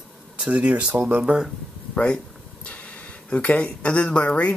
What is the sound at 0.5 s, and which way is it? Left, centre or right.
Speech, right.